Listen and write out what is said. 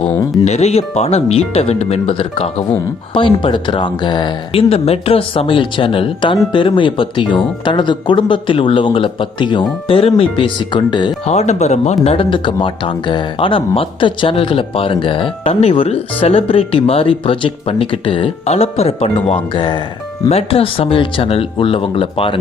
நிறைய பணம் ஈட்ட வேண்டும் என்பதற்காகவும் பயன்படுத்துறாங்க. இந்த மெட்ராஸ் சமையல் சேனல் தன் பெருமையை பத்தியும் தனது குடும்பத்தில் உள்ளவங்களை பத்தியும் பெருமை பேசிக்கொண்டு ஆடம்பரமா நடந்துக்க மாட்டாங்க. ஆனா மத்த சேனல்களை பாருங்க, தன்னை ஒரு செலிபிரிட்டி மாதிரி ப்ரொஜெக்ட் பண்ணிக்கிட்டு அலப்பறை பண்ணுவாங்க. மெட்ராஸ் சமையல் சேனல் உள்ளவங்களை பாருங்க.